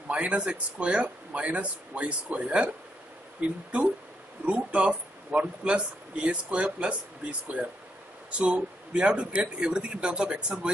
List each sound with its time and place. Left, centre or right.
0.1 s a man's voice: centre